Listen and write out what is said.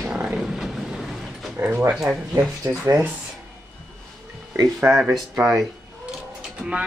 And what type of lift is this? Refurbished by